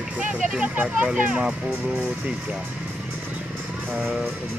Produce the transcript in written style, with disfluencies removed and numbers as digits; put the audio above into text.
Tercinta ke-53.